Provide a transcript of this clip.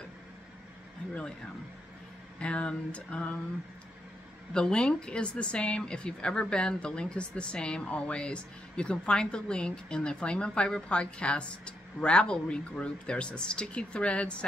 I really am. And the link is the same. If you've ever been, the link is the same always. You can find the link in the Flame and Fiber Podcast Ravelry group. There's a sticky thread.